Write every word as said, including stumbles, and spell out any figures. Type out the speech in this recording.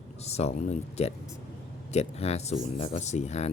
สองหนึ่งเจ็ด เจ็ดห้าศูนย์ แล้วก็ สี่ห้า